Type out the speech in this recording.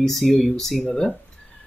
VCO use ചെയ്യുന്നത്.